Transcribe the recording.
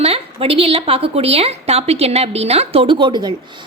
நம்ம வடிவியலில் பார்க்கக்கூடிய டாபிக் என்ன அப்படின்னா தொடுகோடுகள்.